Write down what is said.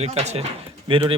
কাছে। ভিডিওটি।